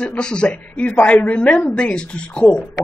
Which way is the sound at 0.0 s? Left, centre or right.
Centre.